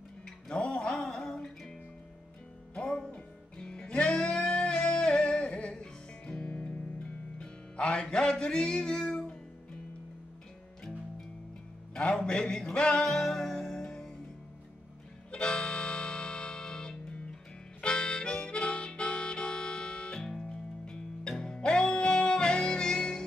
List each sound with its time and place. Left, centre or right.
0.9 s music: centre
2.7 s music: left
11.9 s music: left
13.0 s music: centre
15.3 s music: left
17.8 s harmonica: left
20.4 s music: left